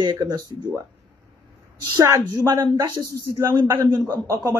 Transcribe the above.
Dèyè krèm nan studio a. Chak jou, madanm, m t achte sou sit lan wi, m pa janm jwenn kòmand.